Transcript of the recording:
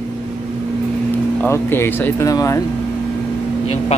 Okay, so ito naman yung pang